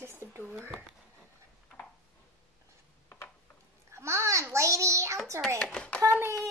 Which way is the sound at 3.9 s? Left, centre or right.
Right.